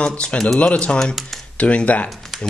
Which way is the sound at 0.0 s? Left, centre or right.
Left.